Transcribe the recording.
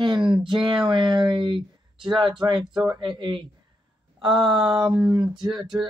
In January 2023.